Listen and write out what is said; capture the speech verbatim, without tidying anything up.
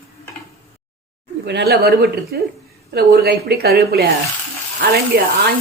இப்போ நல்லா வறுபட்டுருச்சு. அதில் ஒரு கைப்பிடி கருவேப்பிலை அலம்பி ஆஞ்சி.